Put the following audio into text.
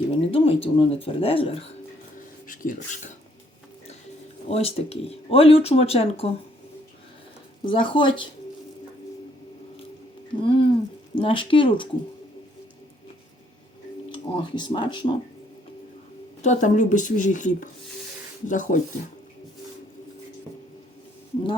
Ви не думайте, воно не тверде зверху. Шкірочка. Ось такий. Олю Чумаченко. Заходь. На шкірочку. Ох, і смачно. Хто там любить свіжий хліб? Заходьте.